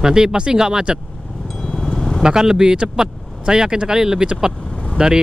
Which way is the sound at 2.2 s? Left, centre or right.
Centre.